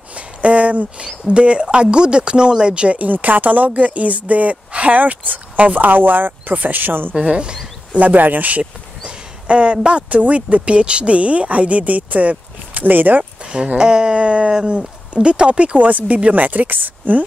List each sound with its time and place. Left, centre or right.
0.1 s a sound: right
1.0 s speech: right
3.0 s a woman's voice: right
7.2 s speech: right
8.0 s speech: right
9.0 s speech: right
13.2 s a sound: right
13.7 s speech: right
15.9 s a woman's voice: right